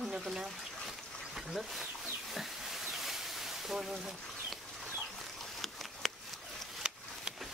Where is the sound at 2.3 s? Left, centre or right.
Centre.